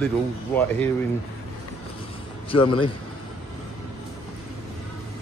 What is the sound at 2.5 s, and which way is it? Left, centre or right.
Speech, centre.